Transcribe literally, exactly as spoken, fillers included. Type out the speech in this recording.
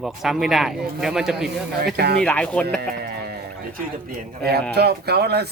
บอกซ้ำไม่ได้ เดี๋ยวมันจะผิด มีหลายคน เดี๋ยวชื่อจะเปลี่ยนครับ แอบชอบเขาแล้ว